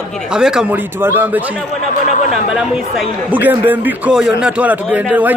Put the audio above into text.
Ab'e Kamuli tubagambe ki? Bona, bona, bona, bona, mbalamwisa ino. Bugembe, Mbiko yonna twala tugende.